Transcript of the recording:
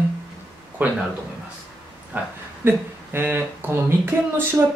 これになると思います。はい。で、この眉間のシワっ